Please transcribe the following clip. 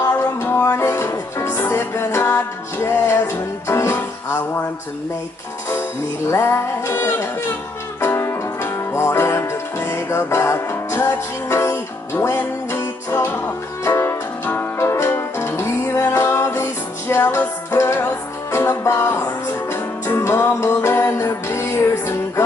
Morning, sipping hot jasmine tea. I want him to make me laugh. Want him to think about touching me when we talk. Leaving all these jealous girls in the bars to mumble in their beers and